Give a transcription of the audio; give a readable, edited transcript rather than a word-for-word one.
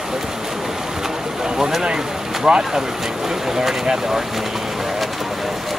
Well, then I brought other things too, because I already had the arginine or I had something else.